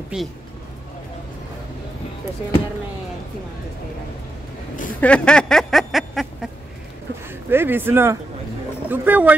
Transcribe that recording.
Pee. Prefiero mearme encima antes que ir ahí. Babies, no. To pay what.